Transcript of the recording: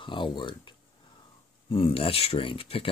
Howard. That's strange. Pick